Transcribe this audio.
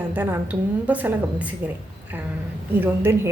ಅಂತ ನಾನು ತುಂಬ ಸಲ ಗಮನಿಸಿದ್ದೀನಿ. ಇದೊಂದನ್ನು.